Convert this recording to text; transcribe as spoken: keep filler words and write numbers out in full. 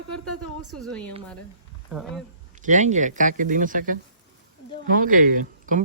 કરતા તો ઓછું જોઈએ અમારે. ક્યાં ગયા કાકી દિન સકા? હું કે?